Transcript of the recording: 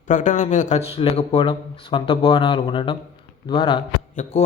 ప్రకటనల మీద ఖర్చు లేకపోవడం, స్వంత భవనాలు ఉండడం ద్వారా ఎక్కువ.